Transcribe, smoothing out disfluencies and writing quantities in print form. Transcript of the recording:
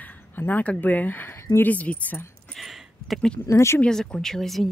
Она как бы не резвится. Так, на чем я закончила, извините.